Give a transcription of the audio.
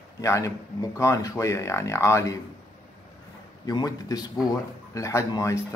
يعني بمكان شوية يعني عالي لمدة أسبوع لحد ما.